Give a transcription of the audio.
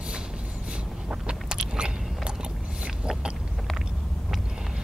(no speech)